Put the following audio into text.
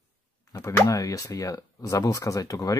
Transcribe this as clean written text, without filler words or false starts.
Напоминаю, если я забыл сказать, то говорю.